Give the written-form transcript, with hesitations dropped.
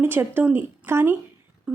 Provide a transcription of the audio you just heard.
చెప్తోంది. కానీ.